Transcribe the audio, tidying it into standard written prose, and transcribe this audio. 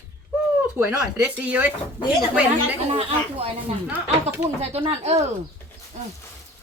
โอ้ถ้วยหน่อยเดซีเอ้ย เด็ด เป็น นั่นนะเอาถ้วยนั่นนะเอากระปุ่นใส่ตัวนั้นเออ เออ